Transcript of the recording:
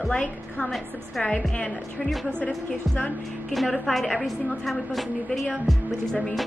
Like, comment, subscribe, and turn your post notifications on. Get notified every single time we post a new video, which is every